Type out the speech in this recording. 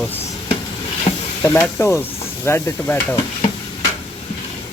Tomatoes, red tomato.